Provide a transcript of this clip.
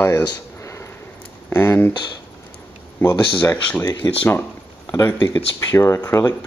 Layers. And well, this is actually, it's not, I don't think it's pure acrylic.